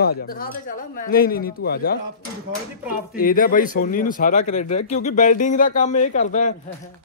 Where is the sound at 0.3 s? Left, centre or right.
Left.